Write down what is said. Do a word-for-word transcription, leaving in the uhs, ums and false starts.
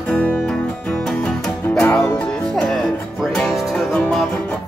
Bows his head and prays to the mother of